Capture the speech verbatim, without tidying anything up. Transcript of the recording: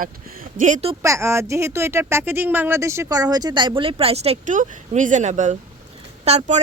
যেহেতু যেহেতু এটার প্যাকেজিং বাংলাদেশে করা হয়েছে, তাই বলে প্রাইসটা একটু রিজনেবল। তারপরে।